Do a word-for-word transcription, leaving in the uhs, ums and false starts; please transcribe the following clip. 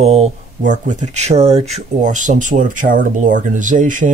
Work with a church or some sort of charitable organization.